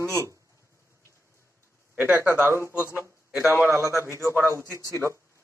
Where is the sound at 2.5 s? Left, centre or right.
Right.